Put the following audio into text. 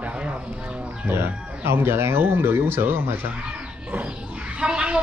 Dạ. Ông giờ đang uống không được, uống sữa không mà sao? Không ăn.